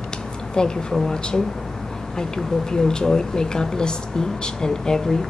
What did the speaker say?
Thank you for watching. I do hope you enjoyed. May God bless each and every